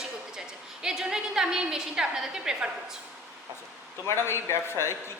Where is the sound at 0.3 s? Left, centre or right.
Centre.